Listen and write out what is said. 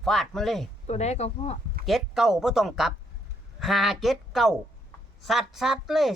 ฟาดมันเลย ตัวใดก็พ่อ 79บ่ต้องกลับ579สัดสัดเลย